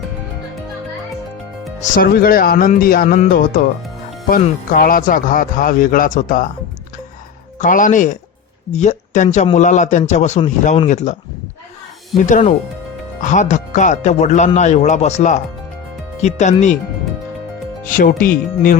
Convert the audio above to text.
सर्वीकडे आनंदी आनंद होतं, पण काळाचा घात हा वेगळाच होता. काळाने त्यांच्या मुलाला त्यांच्यापासून हिरावून घेतलं. मित्रांनो, हा धक्का त्या वडिलांना एवढा बसला की त्यांनी शेवटी निर्णय.